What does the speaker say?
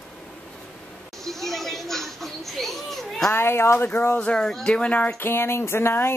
Hi, all the girls are doing our canning tonight.